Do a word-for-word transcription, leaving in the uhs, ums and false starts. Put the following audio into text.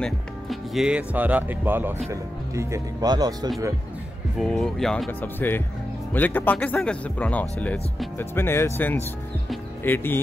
ये सारा इकबाल हॉस्टल है, ठीक है। इकबाल हॉस्टल जो है वो यहाँ का सबसे, मुझे लगता है पाकिस्तान का सबसे पुराना हॉस्टल है। It's been here since eighteen।